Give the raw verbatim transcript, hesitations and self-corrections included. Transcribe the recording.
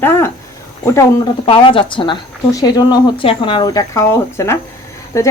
ওটা অন্যটা তো পাওয়া যাচ্ছে না, তো সেজন্য হচ্ছে এখন আর ওইটা খাওয়া হচ্ছে না। তো।